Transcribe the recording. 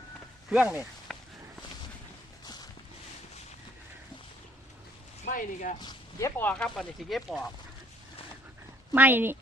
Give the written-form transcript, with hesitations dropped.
เครื่องนี่ ไม่นี่ก็เย็บออกครับอันนี้สิเย็บออก ไม่นี่